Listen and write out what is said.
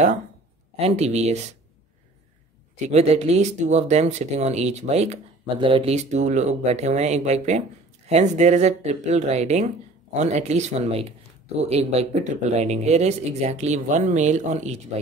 And TVS, ठीक, with at least two of them sitting on each bike, मतलब at least to लोग बैठे हुए हैं एक बाइक पे। Hence there is a triple riding on at least one bike, तो एक बाइक पे ट्रिपल राइडिंग है। There is exactly one male on each bike.